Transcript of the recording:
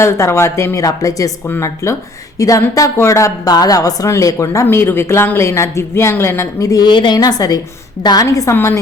తర్వాతే మీరు అప్లై చేసుకున్నట్లు ఇదంతా కూడా బాధ అవసరం లేకుండా మీరు వికలాంగులైనా దివ్యాంగులైనా మీది ఏదైనా సరే దానికి సంబంధించి.